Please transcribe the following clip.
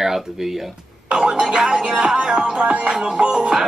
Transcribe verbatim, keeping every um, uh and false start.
Out the video. With the guys getting higher, I'm probably in the booth.